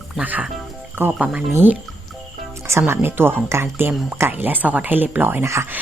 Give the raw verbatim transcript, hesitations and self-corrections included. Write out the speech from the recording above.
นะคะ ก็ประมาณนี้ สำหรับในตัวของการเตรียมไก่และซอสให้เรียบร้อยนะคะ